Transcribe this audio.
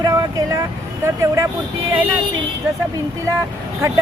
पुरावा केला तर तेवढ्यापुरती आहे ना, जसं भिंतीला खड्डा.